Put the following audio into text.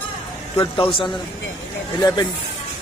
12,000 na lang. 11.